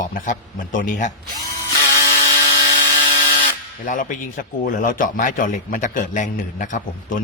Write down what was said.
อบนะครับ เหมือนตัวนี้ฮะ เวลาเราไปยิงสกรูหรือเราเจาะไม้เจาะเหล็กมันจะเกิดแรงหนืดนะครับผมตัว